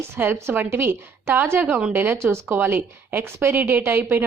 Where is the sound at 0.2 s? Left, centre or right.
Right.